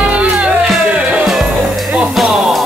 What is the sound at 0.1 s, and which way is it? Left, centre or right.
Music, right.